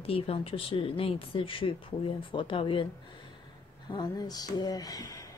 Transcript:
地方就是那一次去浦园佛道院，那些。